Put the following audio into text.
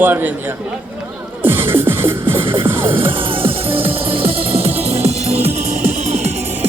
ORN이야.